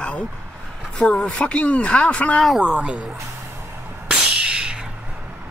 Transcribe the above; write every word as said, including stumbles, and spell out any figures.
For fucking half an hour or more. Psh.